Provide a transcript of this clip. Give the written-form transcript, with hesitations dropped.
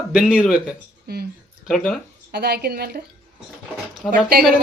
ಬೆನ್ನಿ ಇರ್ಬೇಕು. ಕರೆಕ್ಟಾ? ಅದು ಹಾಕಿದ ಮೇಲೆ. ಅದು ಹಾಕಿದ್ಮ್ಯಾಗ.